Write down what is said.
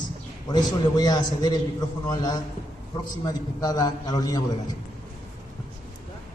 Por eso le voy a ceder el micrófono a la próxima diputada Carolina Beauregard.